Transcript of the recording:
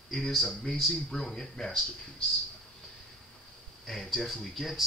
It is amazing, brilliant masterpiece. And definitely get